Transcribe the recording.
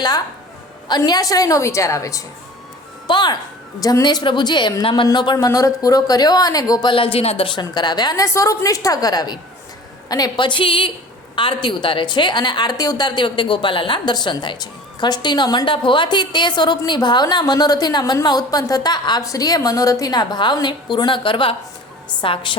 અન્યાશ્રયનો વિચાર આવે છે. પણ જમનેશ પ્રભુજીએ એમના મનનો પણ મનોરથ પૂરો કર્યો અને ગોપાલલાલજીના દર્શન કરાવ્યા અને સ્વરૂપ નિષ્ઠા કરાવી અને પછી આરતી ઉતારે છે અને આરતી ઉતારતી વખતે ગોપાલલાલના દર્શન થાય છે. ખષ્ટીનો મંડપ હોવાથી તે સ્વરૂપની ભાવના મનોરથીના મનમાં ઉત્પન્ન થતાં આપશ્રીએ મનોરથીના ભાવને પૂર્ણ કરવા સાક્ષાત.